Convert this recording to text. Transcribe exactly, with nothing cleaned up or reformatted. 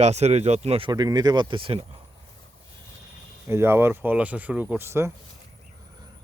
গাছের যত্ন সঠিক নিতে পারতেছি না। এই যে আবার ফল আসা শুরু করছে।